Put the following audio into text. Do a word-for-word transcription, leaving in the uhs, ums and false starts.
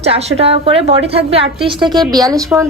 চারশো টাকা করে। বডি থাকবে আটত্রিশ থেকে বিয়াল্লিশ পর্যন্ত।